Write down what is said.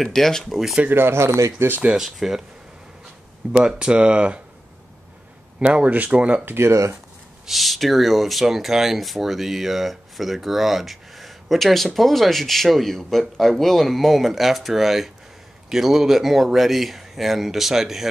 A desk, but we figured out how to make this desk fit. But now we're just going up to get a stereo of some kind for the garage, which I suppose I should show you, but I will in a moment after I get a little bit more ready and decide to head.